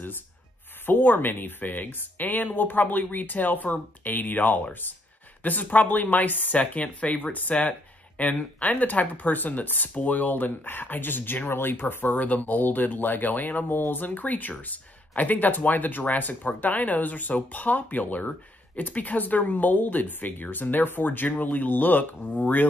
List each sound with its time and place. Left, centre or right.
0.8 s speech: left
6.6 s speech: left
13.7 s speech: left